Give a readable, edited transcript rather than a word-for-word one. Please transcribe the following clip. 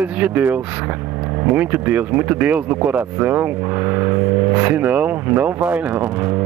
De Deus, cara. Muito Deus, muito Deus no coração. Senão, não vai não.